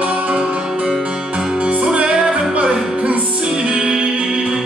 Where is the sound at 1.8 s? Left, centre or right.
Right.